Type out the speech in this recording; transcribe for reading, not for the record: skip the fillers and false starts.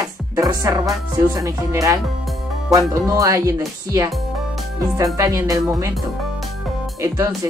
De reserva se usan en general cuando no hay energía instantánea en el momento. Entonces,